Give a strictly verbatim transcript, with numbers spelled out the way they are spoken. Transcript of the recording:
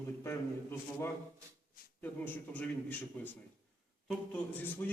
Будуть певні дозвола. Я думаю, що це вже він більше пояснить. Тобто зі своєї